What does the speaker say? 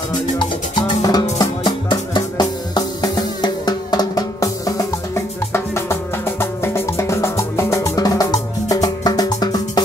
Para ir a buscarlo, ahí está, déjale. Muchas gracias ahí, Che Castillo, muy agradecido con este bonito comentario.